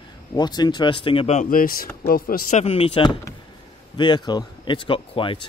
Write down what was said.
What's interesting about this? Well, for a 7 meter vehicle, it's got quite